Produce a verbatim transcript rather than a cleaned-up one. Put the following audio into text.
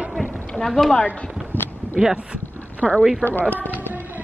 Now go large. Yes, far away from us.